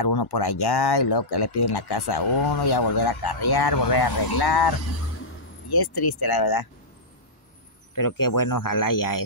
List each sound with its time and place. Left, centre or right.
0.0 s speech: left
7.9 s speech: left